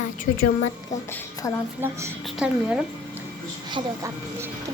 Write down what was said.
Çocuğum matkan falan filan tutamıyorum. Hadi bakalım.